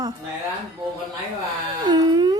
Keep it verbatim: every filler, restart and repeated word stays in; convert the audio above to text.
ไหนร้านโปรคนไหนว่า อืม